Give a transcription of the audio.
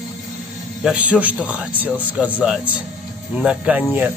Я все, что хотел сказать. Наконец.